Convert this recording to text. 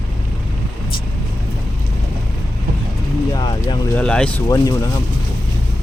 หญ้ายังเหลือหลายสวนอยู่นะครับ